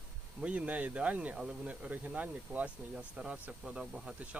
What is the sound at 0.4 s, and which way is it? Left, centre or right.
Speech, centre.